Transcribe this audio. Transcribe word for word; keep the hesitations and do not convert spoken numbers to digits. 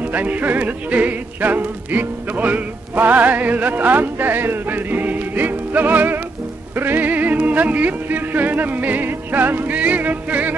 Ein schönes Städtchen, Ist wohl, weil es an der Elbe liegt. Ist wohl, Drinnen gibt's viel schöne Mädchen, viele schöne.